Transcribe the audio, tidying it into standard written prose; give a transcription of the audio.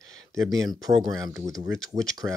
They're being programmed with witchcraft.